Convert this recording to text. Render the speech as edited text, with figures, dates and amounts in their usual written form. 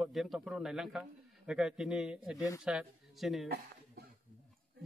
DM tongphuru nailangkha, hwnkhe tini DM saheb chini.